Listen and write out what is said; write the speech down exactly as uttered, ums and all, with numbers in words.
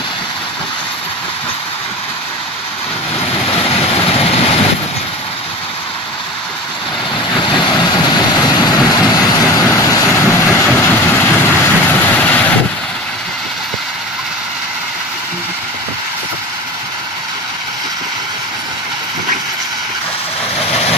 (no speech)